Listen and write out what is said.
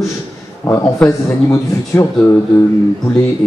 En face des Animaux du futur de Boulet.